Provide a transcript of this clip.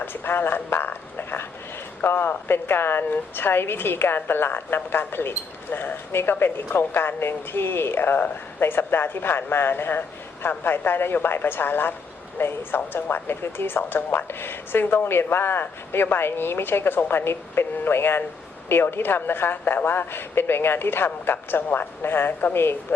35 ล้านบาทนะคะ ก็เป็นการใช้วิธีการตลาดนำการผลิตนะคะนี่ก็เป็นอีกโครงการหนึ่งที่ ในสัปดาห์ที่ผ่านมานะคะทำภายใต้นโยบายประชารัฐใน 2 จังหวัดในพื้นที่ 2 จังหวัด ซึ่งต้องเรียนว่านโยบายนี้ไม่ใช่กระทรวงพาณิชย์เป็นหน่วยงานเดียวที่ทำนะคะ แต่ว่าเป็นหน่วยงานที่ทำกับจังหวัดนะคะก็มี